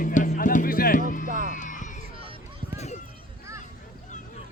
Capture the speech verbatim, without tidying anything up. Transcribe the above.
Adam wyżej!